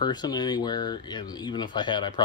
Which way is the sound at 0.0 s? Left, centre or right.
Centre.